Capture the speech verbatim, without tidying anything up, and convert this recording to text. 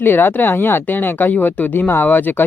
આટલી રાત્રે અહીંયા? તેણે કહ્યું હતું, ધીમા અવાજે.